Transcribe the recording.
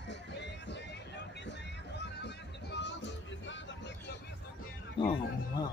Oh, wow.